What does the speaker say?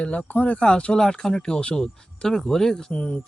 লক্ষ্মণরেখা আরশোলা আটকানোর একটি ওষুধ। তবে ঘরে।